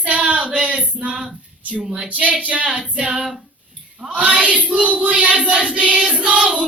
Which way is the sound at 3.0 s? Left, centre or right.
Right.